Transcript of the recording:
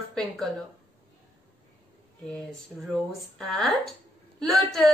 Pink color. Yes, rose and lotus.